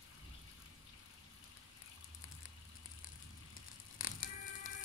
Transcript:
(no speech)